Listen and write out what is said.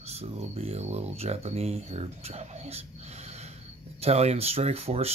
So there'll be a little Japanese Italian Strike Force.